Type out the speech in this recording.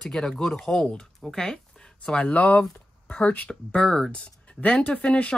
To get a good hold, okay? So I loved perched birds. Then to finish